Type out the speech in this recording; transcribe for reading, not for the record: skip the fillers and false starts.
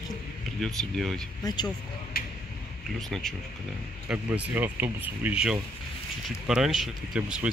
Придется делать. Ночевку. Плюс ночевка, да. Так бы, если автобус выезжал чуть-чуть пораньше, хотя бы с